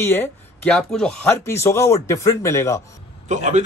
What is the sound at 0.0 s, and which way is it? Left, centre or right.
Speech, centre.